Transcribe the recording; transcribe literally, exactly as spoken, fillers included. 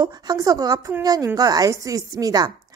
항서거가 풍년인 걸 알 수 있습니다.